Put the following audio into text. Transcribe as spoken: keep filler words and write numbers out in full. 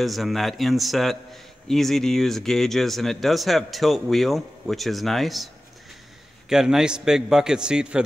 And that inset, easy to use gauges, and it does have tilt wheel, which is nice. Got a nice big bucket seat for